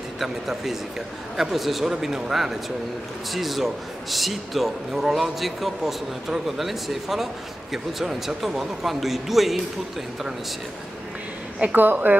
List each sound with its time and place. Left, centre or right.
0.2 s a man's voice: centre
11.7 s a woman's voice: right